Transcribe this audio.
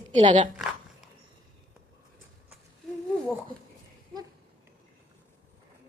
ఇలాగా.